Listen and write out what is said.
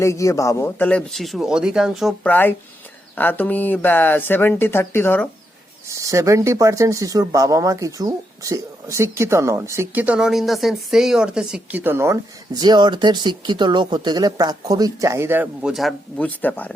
গিয়ে ভাবো, তাহলে শিশু অধিকাংশ প্রায় তুমি 70-30 ধরো, 70% শিশুর বাবা মা কিছু শিক্ষিত নন। শিক্ষিত নন in the sense সেই অর্থে শিক্ষিত নন যে অর্থের শিক্ষিত লোক হতে গেলে প্রাক্ষোভিক চাহিদা বুঝতে পারে।